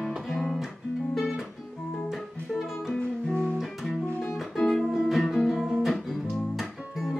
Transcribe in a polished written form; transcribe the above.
(no speech)